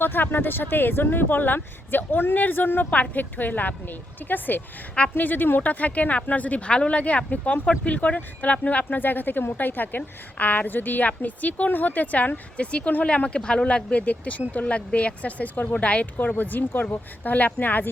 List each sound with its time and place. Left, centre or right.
0.0 s speech: left